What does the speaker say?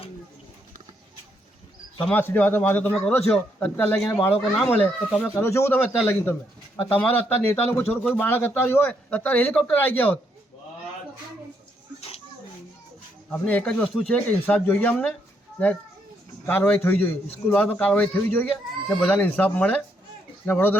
સમાજ સીધી વાતો વાતો તમે કરો છો, અત્યારે લગીને બાળકો ના મળે તો તમે કરો છો હું? તમે અત્યારે લગીને તમે આ તમારો અત્યારે નેતાનું કોઈ છોકરો, કોઈ બાળક અત્યારે હોય, અત્યારે હેલિકોપ્ટર આવી ગયા હોત. અમને એક જ વસ્તુ છે કે ઇન્સાફ જોઈએ અમને ને કાર્યવાહી થવી જોઈએ, સ્કૂલવાળા પર કાર્યવાહી થવી જોઈએ ને બધાને ઇન્સાફ મળે ને વડોદરા.